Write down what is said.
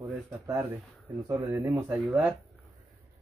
Por esta tarde, que nosotros les venimos a ayudar.